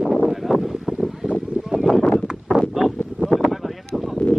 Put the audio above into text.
No,